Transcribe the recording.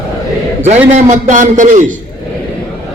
જઈને મતદાન કરીશ.